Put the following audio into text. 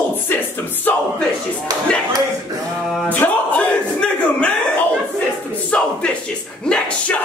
Old system so vicious. Next. Talk to this nigga, man. Old system so vicious. Next show.